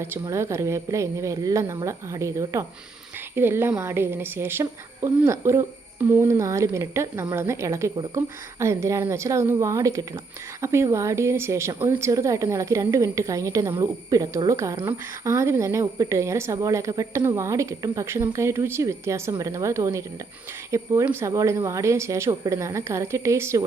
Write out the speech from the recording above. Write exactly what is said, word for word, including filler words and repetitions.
പച്ചമുളക്, കറിവേപ്പില എന്നിവയെല്ലാം നമ്മൾ ആഡ് ചെയ്തു കേട്ടോ. ഇതെല്ലാം ആഡ് ചെയ്തതിന് ശേഷം ഒന്ന് ഒരു മൂന്ന് നാല് മിനിറ്റ് നമ്മളൊന്ന് ഇളക്കി കൊടുക്കും. അതെന്തിനാണെന്ന് വെച്ചാൽ അതൊന്ന് വാടി കിട്ടണം. അപ്പോൾ ഈ വാടിയതിന് ശേഷം ഒന്ന് ചെറുതായിട്ടൊന്ന് ഇളക്കി രണ്ട് മിനിറ്റ് കഴിഞ്ഞിട്ടേ നമ്മൾ ഉപ്പിടത്തുള്ളൂ. കാരണം ആദ്യം തന്നെ ഉപ്പിട്ട് കഴിഞ്ഞാൽ സബോളയൊക്കെ പെട്ടെന്ന് വാടി കിട്ടും. പക്ഷേ നമുക്കതിന് രുചി വ്യത്യാസം വരുന്ന പോലെ തോന്നിയിട്ടുണ്ട്. എപ്പോഴും സബോള ഒന്ന് വാടിയതിന് ശേഷം ഉപ്പിടുന്നതാണ് കറിക്ക് ടേസ്റ്റ്.